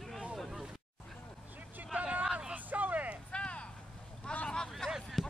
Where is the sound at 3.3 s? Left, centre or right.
Left.